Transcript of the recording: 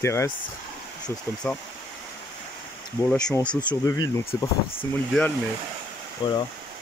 Terrestres, choses comme ça. Bon là je suis en chaussures de ville donc c'est pas forcément l'idéal, mais voilà.